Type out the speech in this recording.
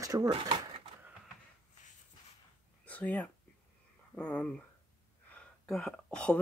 Extra work. So yeah, got all